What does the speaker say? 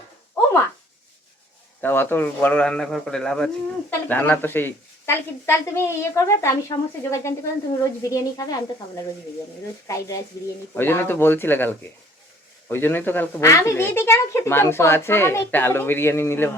ও মা, তা অত বড় রান্নাঘর করে লাভ আছে? তাহলে কি রান্না তো সেই। তাহলে তুমি ইয়ে করবে তো, আমি সমস্ত জোগাড় জানতে করলাম, তুমি রোজ বিরিয়ানি খাবে, আমি তো খাবো না রোজ বিরিয়ানি, রোজ ফ্রাইড রাইস বিরিয়ানি। ওই জন্যই তো বলছিলে কালকে, ওই জন্যই তো কালকে বলছিলে আমি বিয়েতে কেন খেতে যাবো? মাংস আছে, একটা আলু বিরিয়ানি নিলে।